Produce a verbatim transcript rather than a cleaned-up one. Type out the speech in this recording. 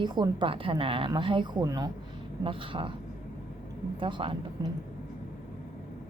ที่คุณปรารถนามาให้คุณเนาะนะคะ ก็ขออ่านแป๊บนึง